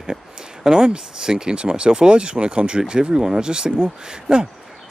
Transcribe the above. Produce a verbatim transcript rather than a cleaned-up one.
And I'm thinking to myself, well, I just want to contradict everyone. I just think, well, no.